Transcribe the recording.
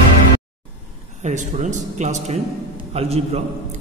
Hi students, class 10 Algebra.